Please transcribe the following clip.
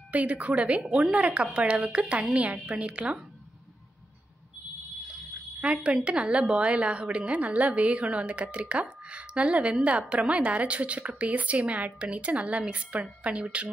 இப்போ இது கூடவே 1.5 கப் அளவுக்கு தண்ணி ஆட் பண்ணிக்கலாம். ஆட் பண்ணிட்டு நல்லா பாயில் ஆக விடுங்க. நல்லா வேகணும் அந்த கத்திரிக்காய். நல்லா வெந்த அப்புறமா இதை அரைச்சி வச்சுருக்க பேஸ்ட்டையுமே ஆட் பண்ணிவிட்டு நல்லா மிக்ஸ் பண்ணி விட்டுருங்க.